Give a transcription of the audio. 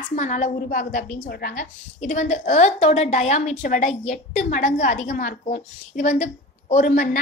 பிளாஸ்மானால உருவாகுது அப்படின்னு சொல்கிறாங்க. இது வந்து ஏர்த்தோட டயாமீட்டரை விட 8 மடங்கு அதிகமாக இருக்கும். இது வந்து ஒரு மணி